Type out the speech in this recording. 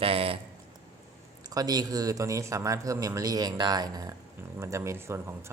แต่ ข้อดีคือตัวนี้สามารถเพิ่ม memory เองได้นะฮะ มันจะมีส่วนของช่อง